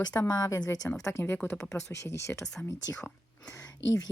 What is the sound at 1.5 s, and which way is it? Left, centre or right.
Speech, left.